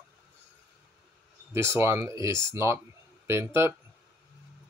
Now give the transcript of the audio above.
This one is not painted.